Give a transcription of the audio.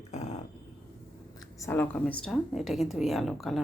সালোয়ার কামিজটা, এটা কিন্তু ইয়েলো কালার।